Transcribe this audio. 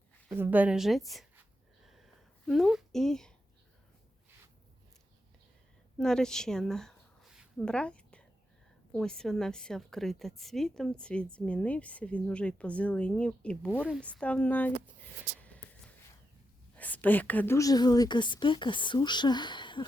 Збережець. Ну і наречена Брайт. Ось вона вся вкрита цвітом, цвіт змінився, він уже й позеленів, і бурим став навіть. Спека, дуже велика спека, суша.